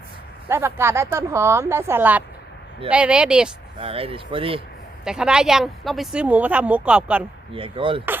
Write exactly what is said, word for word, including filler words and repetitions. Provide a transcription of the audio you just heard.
ได้ผักกาดได้ต้นหอมได้สลัด Ja. ได้ radish Der er rigtig på det. แต่คะน้ายังต้องไปซื้อหมูมาทำหมูกรอบก่อน Ja, godt.